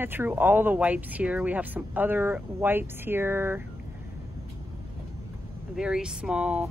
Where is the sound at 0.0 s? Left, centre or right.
Centre.